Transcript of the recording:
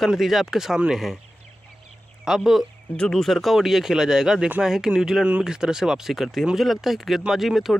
नतीजा आपके सामने है। अब जो दूसरा का ODI खेला जाएगा, देखना है कि न्यूजीलैंड में किस तरह से वापसी करती है। मुझे लगता है कि गेंदबाजी में थोड़ी।